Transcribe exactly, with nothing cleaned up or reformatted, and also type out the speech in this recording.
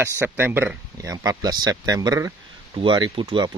September ya, empat belas September dua ribu dua puluh.